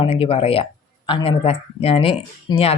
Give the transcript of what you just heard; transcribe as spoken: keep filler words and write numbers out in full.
വേണമെങ്കിൽ പറയാം. അങ്ങനെ ഞാൻ ഇനി.